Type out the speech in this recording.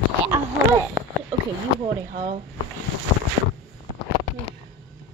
I'll hold it. Okay, you hold it, Hollow.